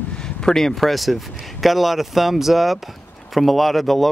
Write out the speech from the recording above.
Pretty impressive. Got a lot of thumbs up from a lot of the